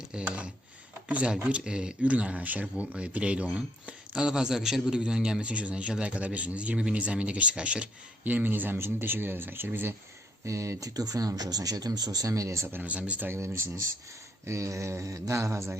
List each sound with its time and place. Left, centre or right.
0.1 s speech: centre
8.3 s speech: right
10.4 s speech: right
12.8 s speech: right
13.3 s speech: right